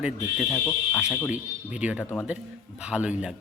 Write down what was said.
দেখতে থাকো, আশা করি ভিডিওটা তোমাদের ভালোই লাগবে।